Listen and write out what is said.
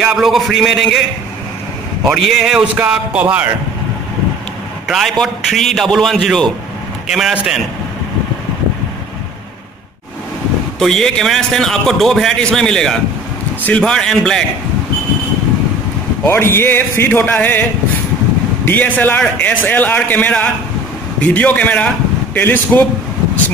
आप लोगों को फ्री में देंगे। और ये है उसका cover, tripod 3110 camera stand. तो ये कैमरा स्टैंड आपको दो वेराइटीज में मिलेगा, silver and black. और ये फिट होता है DSLR, SLR camera, video camera, telescope.